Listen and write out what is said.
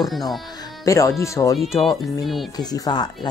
Però di solito il menù che si fa la